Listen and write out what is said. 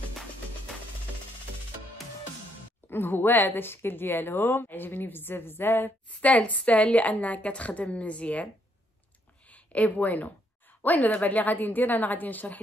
هو هذا الشكل ديالهم، عجبني بزاف بزاف، تستاهل تستاهل لأنها كتخدم مزيان. Et bueno، وين دابا اللي غادي ندير، أنا غادي نشرح.